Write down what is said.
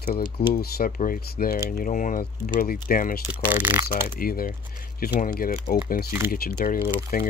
Till the glue separates there, and you don't want to really damage the cards inside either. You just want to get it open so you can get your dirty little fingers.